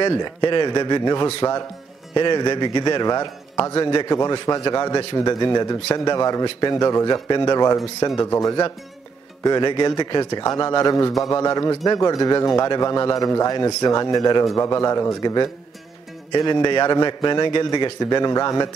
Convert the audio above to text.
Belli. Her evde bir nüfus var, her evde bir gider var. Az önceki konuşmacı kardeşimi de dinledim. Sen de varmış, ben de olacak, ben de varmış, sen de olacak. Böyle geldik geçtik. Analarımız, babalarımız ne gördü bizim garip analarımız, aynı sizin anneleriniz, babalarınız gibi. Elinde yarım ekmeğine geldi geçti. Benim rahmetli